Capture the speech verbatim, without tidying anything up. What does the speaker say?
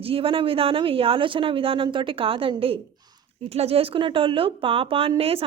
జీవన విధానం, ఈ ఆలోచన విధానంతో కాదండి. ఇట్లా చేసుకునేటోళ్ళు పాపాన్నే.